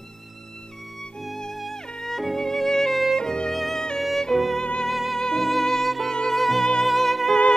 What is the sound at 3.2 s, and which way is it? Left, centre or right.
Violin, centre.